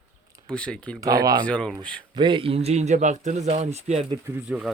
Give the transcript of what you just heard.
Bu şekil gayet Tavan. güzel olmuş. Ve ince ince baktığınız zaman hiçbir yerde pürüz yok.